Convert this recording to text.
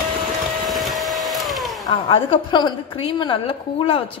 அதுக்கப்புறம் வந்து க்ரீமை நல்லா கூலாக வச்சு.